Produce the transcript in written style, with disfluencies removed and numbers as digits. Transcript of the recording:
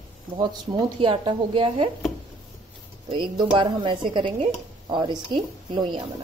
बहुत स्मूथ ही आटा हो गया है। तो एक दो बार हम ऐसे करेंगे और इसकी लोइयां बना।